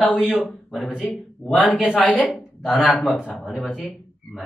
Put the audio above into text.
उयो भनेपछि 1 के छ अहिले? धनात्मक छ भनेपछि।